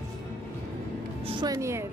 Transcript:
მშვენიერი.